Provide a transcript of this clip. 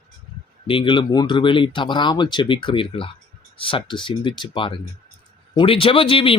நீங்களும் 3 வேளை தவறாமல் செபிக்கிறீர்களா? சற்று சிந்திச்சு பாருங்க. உங்களுடைய ஜெப ஜீவியம்.